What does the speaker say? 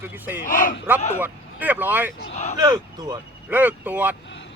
1 4รับตรวจเรียบร้อย เลิกตรวจ เลิกตรวจ